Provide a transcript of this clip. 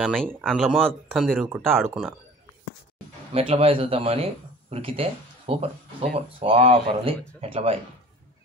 అందులో మొత్తం తిరుగుకుంటా ఆడుకున్నా. మెట్ల బావి చూద్దామని ఉరికితే super super super ఉంది మెట్ల బావి.